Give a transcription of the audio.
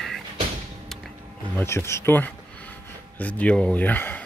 Значит, что сделал я?